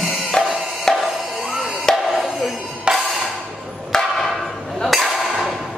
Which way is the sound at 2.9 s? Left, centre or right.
Right.